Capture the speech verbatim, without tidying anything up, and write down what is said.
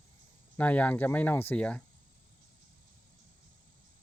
หน้ายางจะไม่เน่าเสีย